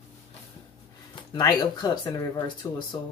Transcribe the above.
Knight of Cups in the reverse, Two of Swords.